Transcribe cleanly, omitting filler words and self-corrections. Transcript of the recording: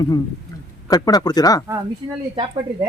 Cut ಮಾಡಕ್ ಕೊಡ್ತೀರಾ? ಮಿಷಿನಲ್ಲಿ chop ಕಟ್ರಿದೆ.